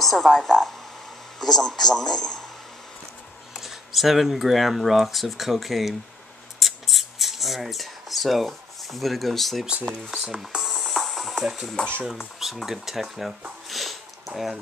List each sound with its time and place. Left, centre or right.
0.0 s a woman's voice: centre
1.4 s a man's voice: centre
3.5 s speech: centre
6.6 s a sound: centre
10.1 s speech: centre
10.6 s music: centre
11.7 s speech: left
12.4 s speech: centre
13.7 s sniff: centre